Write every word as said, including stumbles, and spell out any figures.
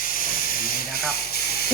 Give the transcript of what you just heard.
อย่างนี้นะครับ